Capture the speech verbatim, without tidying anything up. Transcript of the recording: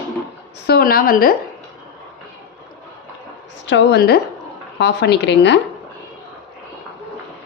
So நான் வந்து stove வந்து ஆஃப் பண்ணிக்கிறேங்க.